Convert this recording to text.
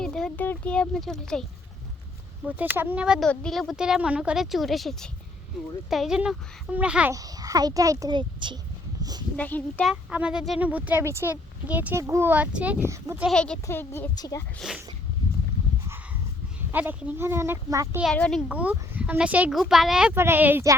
দৌড় দৌড় দিয়ে আমরা চলে যাই। ভূতের সামনে আবার দৌড় দিলে ভূতেরা মনে করে চুর এসেছে, তাই জন্য আমরা হাইটে হাইটে যাচ্ছি। দেখেন এটা আমাদের জন্য ভূতরা বিছিয়ে গিয়েছে, গু আছে, ভূতে হেগে থেকে গিয়েছি গা। আর দেখেন এখানে অনেক মাটি আর অনেক গু, আমরা সেই গু পাড়ায় পাড়ায়।